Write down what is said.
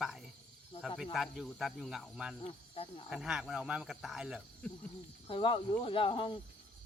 ไป เขาไปตัดอยู่ ตัดอยู่เหง้ามัน ตัดเหง้า คันฮากมันออกมามันก็ตายแล้ว เคยเว้าอยู่แล้วห้อง